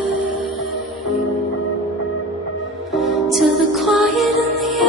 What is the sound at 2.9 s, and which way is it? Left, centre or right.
Music, centre.